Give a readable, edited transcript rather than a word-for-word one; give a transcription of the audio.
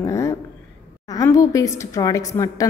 Bamboo paste products மட்டும்.